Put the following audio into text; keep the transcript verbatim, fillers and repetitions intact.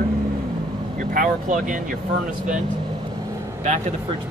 Your power plug-in, your furnace vent, back of the fridge.